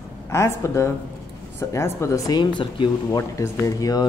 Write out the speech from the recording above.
As per the same circuit, what it is there here.